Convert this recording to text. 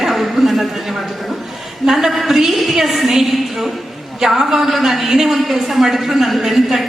ಅವ್ರಿಗೂ ನನ್ನ ಧನ್ಯವಾದಗಳು. ನನ್ನ ಪ್ರೀತಿಯ ಸ್ನೇಹಿತರು, ಯಾವಾಗಲೂ ನಾನು ಏನೇ ಒಂದು ಕೆಲಸ ಮಾಡಿದ್ರು ನನ್ನ ಬೆನ್ ತಟ್ಟಿ.